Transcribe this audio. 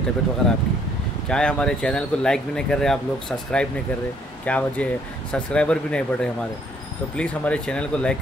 तबीयत वगैरह आपकी क्या है? हमारे चैनल को लाइक भी नहीं कर रहे आप लोग, सब्सक्राइब नहीं कर रहे, क्या वजह है? सब्सक्राइबर भी नहीं बढ़ रहे हमारे। तो प्लीज़ हमारे चैनल को लाइक।